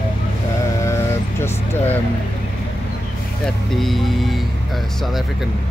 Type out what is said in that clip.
Just at the South African